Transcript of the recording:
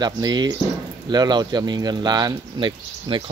ดับนี้ แล้วเราจะมีเงินล้านใน